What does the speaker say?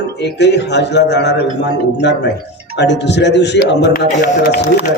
एकही हजला जाणारं विमान उडणार नाही. आणि दुसऱ्या दिवशी अमरनाथ यात्रा सुरू झाली.